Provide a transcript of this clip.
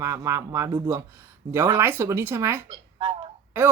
มาดูดวง เดี๋ยวไลฟ์สดวันนี้ใช่ไหม